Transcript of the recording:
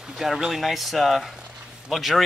You've got a really nice luxurious